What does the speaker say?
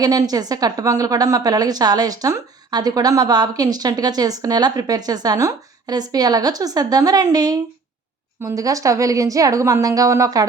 నేను చేసే కట్టు పొంగల్ కూడా మా పిల్లలకి చాలా ఇష్టం. అది కూడా మా బాబుకి ఇన్స్టెంట్గా చేసుకునేలా ప్రిపేర్ చేశాను. రెసిపీ ఎలాగో చూసేద్దాము రండి. ముందుగా స్టవ్ వెలిగించి అడుగు మందంగా ఉన్న ఒక